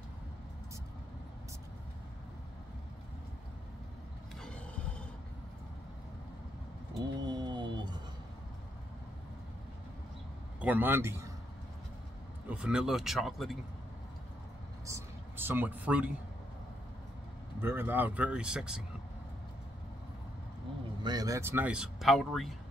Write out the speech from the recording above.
Ooh. Gourmandie. Vanilla, chocolatey, somewhat fruity, very loud, very sexy. Ooh, man, that's nice. Powdery.